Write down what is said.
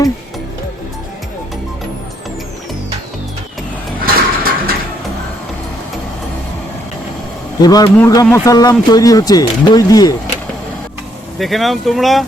এবার মুরগা মসাল্লাম তৈরি হচ্ছে দই দিয়ে। দেখে নাও তোমরা।